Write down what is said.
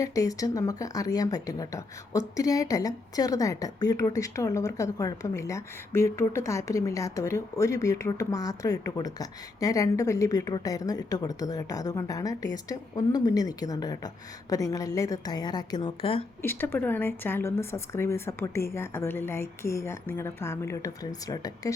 Taste നമുക്ക് അറിയാൻ പറ്റും കേട്ടോ. ഒത്തിരിയായിട്ടല്ല, ചെറുതായിട്ട്. ബീട്രൂട്ട് ഇഷ്ടമുള്ളവർക്ക് അത് കുഴപ്പമില്ല. ബീട്രൂട്ട് താല്പര്യമില്ലാത്തവർ ഒരു ബീട്രൂട്ട് മാത്രം ഇട്ട് കൊടുക്കുക. ഞാൻ 2 വലിയ ബീട്രൂട്ടായിരുന്നു ഇട്ട് കൊടുത്തത് കേട്ടോ. അതുകൊണ്ടാണ് ടേസ്റ്റ് ഒന്ന് മുന്നിൽ നിൽക്കുന്നുണ്ട് കേട്ടോ. അപ്പോൾ നിങ്ങളെല്ലാം ഇത് തയ്യാറാക്കി നോക്കുക. ഇഷ്ടപ്പെടുവാണെങ്കിൽ ചാനലൊന്ന് സബ്സ്ക്രൈബ് ചെയ്ത് സപ്പോർട്ട് ചെയ്യുക. അതുപോലെ ലൈക്ക് ചെയ്യുക. നിങ്ങളുടെ ഫാമിലിയോട്ട് ഫ്രണ്ട്സിലോട്ടൊക്കെ.